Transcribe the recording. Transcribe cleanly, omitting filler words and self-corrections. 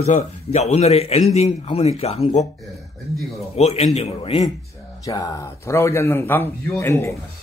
그래서 이제 오늘의 엔딩 하모니카 한 곡. 예, 엔딩으로. 오, 엔딩으로. 예? 자, 돌아오지 않는 강 미워도 엔딩.